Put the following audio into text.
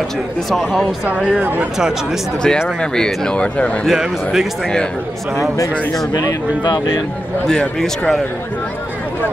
This whole side right here wouldn't touch it. This is the See, I remember you at North. I remember. Yeah, it was the biggest thing ever. So biggest you ever been involved in? Yeah, biggest crowd ever.